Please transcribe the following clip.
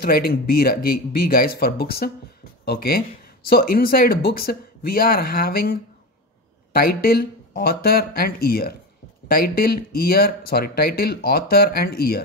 Writing B guys for books. Okay, so inside books we are having title, author and year. Title, year, sorry, title, author and year.